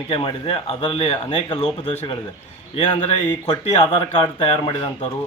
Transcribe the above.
ತನಿಖೆ ಮಾಡಿದೆ. ಅದರಲ್ಲಿ ಅನೇಕ ಲೋಪದೋಷಗಳಿದೆ. ಏನಂದರೆ, ಈ ಕೊಟ್ಟಿ ಆಧಾರ್ ಕಾರ್ಡ್ ತಯಾರು ಮಾಡಿದಂಥವ್ರು.